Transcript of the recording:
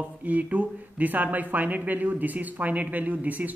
E2. These are my finite value, this is finite value, this is